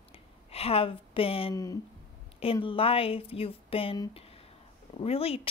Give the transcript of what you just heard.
have been in life, you've been really